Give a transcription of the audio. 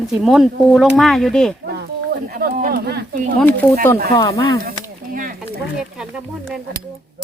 สิม่นปูลงมาอยู่ดิ ม่นปูต้นคอมา อันบ่เฮ็ดขันน้ำมนต์แม่นบ่ปู